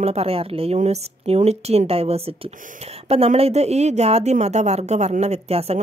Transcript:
നമ്മൾ പറയാറില്ലേ, unity in diversity. അപ്പം നമ്മളിത് ഈ ജാതി മത വർഗ വർണ്ണ വ്യത്യാസങ്ങൾ.